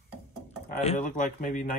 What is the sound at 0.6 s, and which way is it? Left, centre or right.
Speech, left.